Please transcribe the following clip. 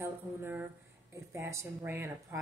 Owner, a fashion brand, a